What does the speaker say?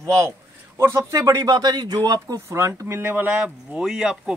Wow. और सबसे बड़ी बात है जी, जो आपको फ्रंट मिलने वाला है वही आपको।